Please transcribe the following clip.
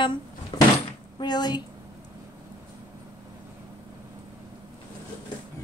Really?